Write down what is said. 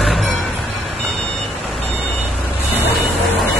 (no speech)